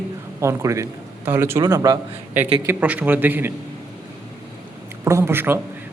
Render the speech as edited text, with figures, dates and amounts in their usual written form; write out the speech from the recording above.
On করে দিন। তাহলে চলুন আমরা একে একে প্রশ্নগুলো দেখে নিই। প্রথম প্রশ্ন,